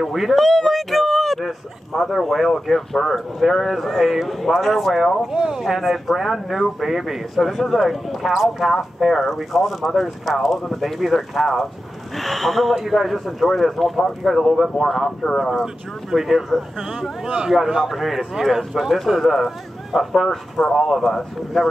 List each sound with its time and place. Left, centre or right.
0.1 s a sound: centre
2.0 s speech: centre
5.3 s speech: centre
5.6 s speech: centre
14.8 s speech: centre
15.6 s speech: centre
17.6 s speech: centre
17.9 s speech: centre
20.5 s speech: centre